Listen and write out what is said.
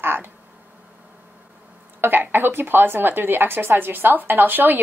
Add. Okay, I hope you paused and went through the exercise yourself, and I'll show you.